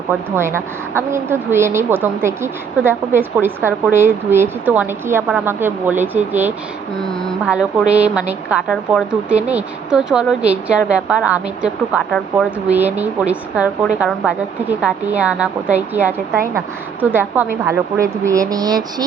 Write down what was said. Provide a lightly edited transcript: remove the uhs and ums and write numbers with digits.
পর ধোয় না। আমি কিন্তু ধুয়ে নিই প্রথম থেকেই। তো দেখো বেশ পরিষ্কার করে ধুয়েছি। তো অনেকেই আবার আমাকে বলেছে যে ভালো করে মানে কাটার পর ধুতে নেই। তো চলো যে যার ব্যাপার, আমি তো একটু কাটার পর ধুয়ে নিই পরিষ্কার করে, কারণ বাজার থেকে কাটিয়ে আনা কোথায় কী আছে তাই না। তো দেখো আমি ভালো করে ধুয়ে নিয়েছি।